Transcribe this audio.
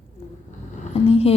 आणि हे.